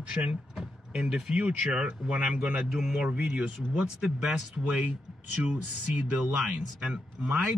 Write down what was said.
In the future, when I'm gonna do more videos, what's the best way to see the lines? And my